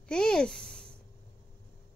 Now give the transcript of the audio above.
This.